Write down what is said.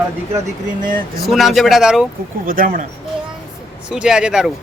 દીકરા દીકરીને શું નામ છે બેટા તારું? ખૂબ ખૂબ વધામણા. શું છે આજે તારું?